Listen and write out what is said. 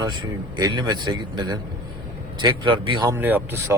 Şimdi 50 metre gitmeden tekrar bir hamle yaptı.